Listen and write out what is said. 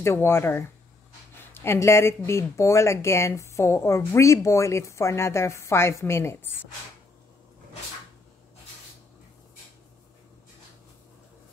The water and let it be boiled again for, or re-boil it for another 5 minutes.